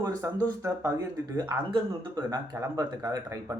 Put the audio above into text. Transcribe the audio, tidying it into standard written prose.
ஒரு சந்தோஷத்த பகிர்ந்துட்டு அங்கருந்து வந்து பார்த்தீங்கன்னா கிளம்புறதுக்காக ட்ரை.